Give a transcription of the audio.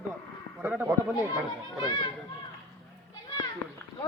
ಹೊರಗಡೆ ಬನ್ನಿ.